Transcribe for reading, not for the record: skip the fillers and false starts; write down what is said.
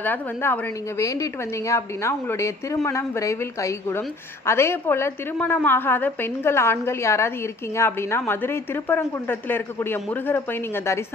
அதாவது வந்து அவரை நீங்கள் வேண்டிட்டு வந்தீங்க அப்படின்னா உங்களுடைய திருமணம் விரைவில் கைகூடும். அதே போல் திருமணமாகாத பெண்கள் ஆண்கள் யாராவது இருக்கீங்க அப்படின்னா மதுரை திருப்பரங்குன்றத்தில் இருக்கக்கூடிய முருகரை போய் நீங்கள் தரிசனம்.